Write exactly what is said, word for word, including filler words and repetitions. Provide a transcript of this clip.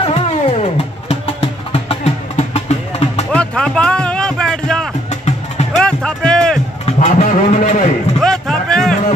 ओ थापा, ओ बैठ जा, ओ थापे, थापा घूम ले भाई। ओ थापे।